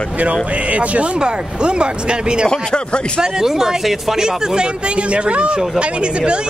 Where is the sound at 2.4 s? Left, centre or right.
Left.